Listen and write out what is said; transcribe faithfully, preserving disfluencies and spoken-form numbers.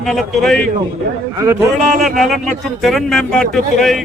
நலத்துறை, தொழிலாளர் நலன் மற்றும் திறன் மேம்பாட்டுத்துறை.